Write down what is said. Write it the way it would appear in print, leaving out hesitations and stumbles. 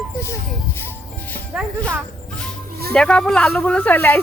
দেখো আপু, লালু বলে চলে।